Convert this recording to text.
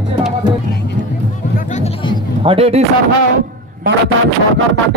ᱟᱹᱰᱤ ᱟᱹᱰᱤ ᱥᱟᱨᱦᱟᱣ ᱢᱟᱱᱚᱛᱟᱱ ᱥᱚᱨᱠᱟᱨ ᱢᱟᱱᱰᱤ᱾